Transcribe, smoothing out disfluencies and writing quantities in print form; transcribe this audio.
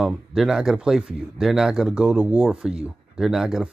They're not going to play for you. They're not going to go to war for you. They're not going to